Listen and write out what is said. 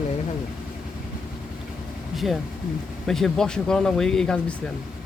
সে বসে করোনা এই গাছ বিছলেন।